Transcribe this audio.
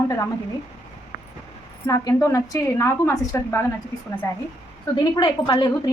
బాగుంటుంది అమ్మకి ఇది. నాకు ఎంతో నచ్చి, నాకు మా సిస్టర్కి బాగా నచ్చి తీసుకున్న శారీ. సో దీనికి కూడా ఎక్కువ పడలేదు.